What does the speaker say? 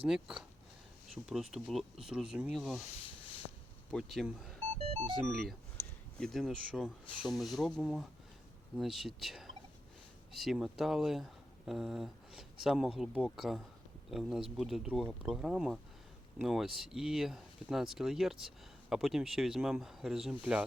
Зник, щоб просто було зрозуміло потім в землі. Єдине, що ми зробимо, значить, всі метали. Сама глибока у нас буде друга програма. Ну ось, і 15 кГц, а потім ще візьмемо режим пляж.